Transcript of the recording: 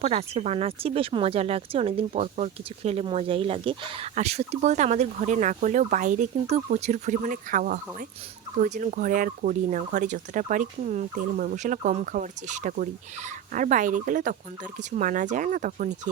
পর আজকে বানাচ্ছি, বেশ মজা লাগছে। অনেকদিন পর পর কিছু খেলে মজাই লাগে। আর সত্যি বলতে আমাদের ঘরে না করলেও বাইরে কিন্তু প্রচুর পরিমাণে খাওয়া হয়, তো ওই জন্য ঘরে আর করি না। ঘরে যতটা পারি তেল মশলা কম খাওয়ার চেষ্টা করি। আর বাইরে গেলে তখন তো আর কিছু মানা যায় না, তখনই খেয়ে।